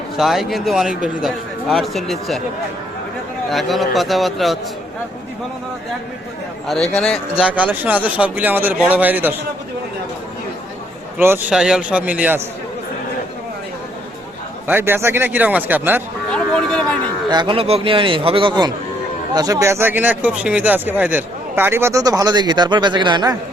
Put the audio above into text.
চাই কিন্তু অনেক বেশি দাম, 48 চাই। এখনো কথাবার্তা হচ্ছে। আর এখানে যা কালেকশন আছে সবগুলি আমাদের বড় ভাইয়েরই দর্শক, ক্রস শাহিওয়াল সব মিলিয়ে আছে। ভাই, বেচা কিনা কিরকম আজকে আপনার? এখনো বগ্নি হয়নি, হবে কখন? দর্শক, বেচা কিনা খুব সীমিত আজকে ভাইদের। পাড়ি পাতা তো ভালো দেখি, তারপর বেচা কিনা হয় না।